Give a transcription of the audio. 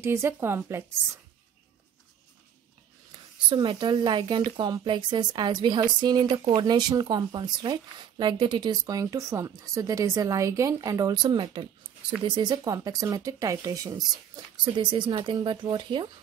It is a complex. So metal ligand complexes, as we have seen in the coordination compounds, right? Like that it is going to form. So there is a ligand and also metal. So this is a complexometric titrations. So this is nothing but what here?